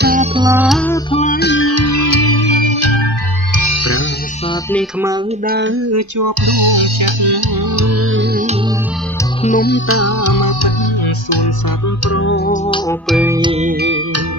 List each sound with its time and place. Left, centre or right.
0.0 s music: centre; by 3.0 s left
3.5 s music: left
5.5 s music: right
9.4 s music: centre; by 10.7 s left
12.1 s music: left
13.1 s music: centre